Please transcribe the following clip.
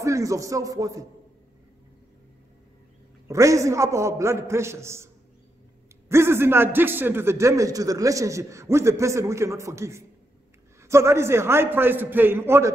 Feelings of self-worth, raising up our blood pressures. This is in addition to the damage to the relationship with the person we cannot forgive. So that is a high price to pay in order.